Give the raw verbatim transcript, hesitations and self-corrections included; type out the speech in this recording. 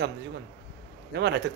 Chứ còn nếu mà để thực.